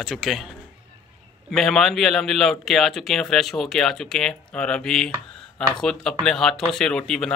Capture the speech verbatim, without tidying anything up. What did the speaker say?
आ चुके हैं। मेहमान भी अल्हम्दुलिल्लाह उठ के आ चुके हैं, फ्रेश होके आ चुके हैं और अभी ख़ुद अपने हाथों से रोटी बना।